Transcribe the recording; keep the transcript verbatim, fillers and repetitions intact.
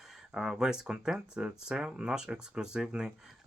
Весь контент — це наш ексклюзивний.